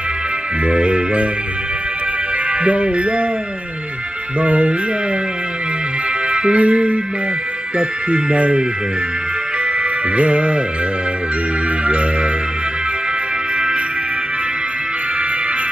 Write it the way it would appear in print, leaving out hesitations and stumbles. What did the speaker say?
Noel, Noel, Noel, we must get to know him very well.